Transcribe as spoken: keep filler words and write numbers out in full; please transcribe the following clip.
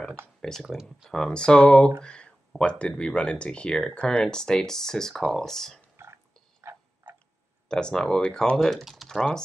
Basically. Um, so what did we run into here? Current state syscalls. That's not what we called it. Process.